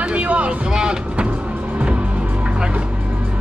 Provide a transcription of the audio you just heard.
Miłosz! Come on.